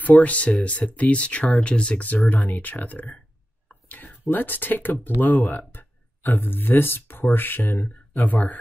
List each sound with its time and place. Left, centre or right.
0.0 s speech: left
8.3 s speech: left